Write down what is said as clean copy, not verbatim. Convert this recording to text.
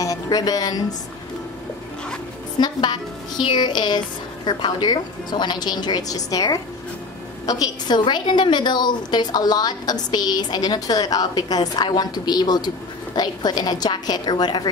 And ribbons. Snuck back here is her powder. So when I change her, it's just there. Okay, so right in the middle, there's a lot of space. I didn't fill it up because I want to be able to like put in a jacket or whatever.